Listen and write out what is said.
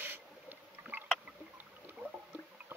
(no speech)